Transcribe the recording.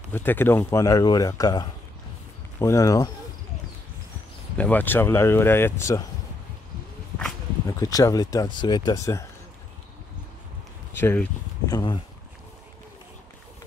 We take it down on the road car. We don't know. Never travel the road yet, so we could travel it out so it say. Cherry.